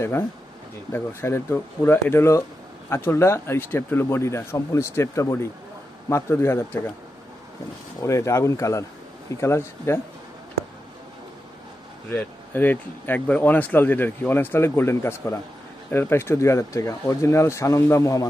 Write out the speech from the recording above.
হ্যাঁ, দেখো শাড়ির তো পুরো, এটা হলো আঁচলটা আর স্টেপটা হলো বডিটা, সম্পূর্ণ স্টেপটা বডি, মাত্র 2000 টাকা। ওরে এটা আগুন কালার, কি কালার এটা? রেড। রেড, একবার অরেঞ্জ লাল যেটা আর কি, অরেঞ্জ লালে গোল্ডেন কাজ করা। এটার প্রাইসটা 2000 টাকা। অরিজিনাল সানন্দা মহামান।